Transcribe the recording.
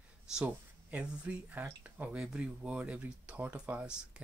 So every act of every word, every thought of ours can